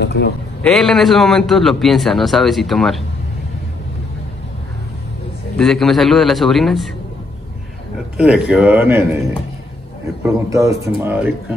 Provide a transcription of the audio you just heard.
Él en esos momentos lo piensa, no sabe si tomar. Desde que me salude las sobrinas. Yo te dije que va a venir y he preguntado a este marica.